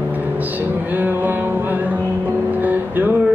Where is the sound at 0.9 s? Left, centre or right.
Right.